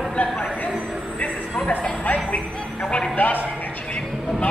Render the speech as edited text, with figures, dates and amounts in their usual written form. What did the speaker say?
Flap right here. This is known as a hind wing, and what it does, it actually allows